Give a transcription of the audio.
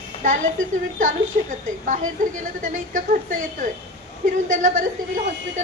Dialysis unit चालूच शकत नाही. बाहेर जर गेलं तर त्यांना इतका खर्च येतोय, फिरून त्यांना परत सिव्हिल हॉस्पिटल.